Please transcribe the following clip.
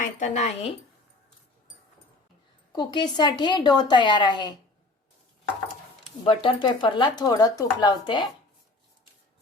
नाही तर नाही. कुकीजसाठी डो तयार आहे. बटर पेपरला थोडं तूप लावते.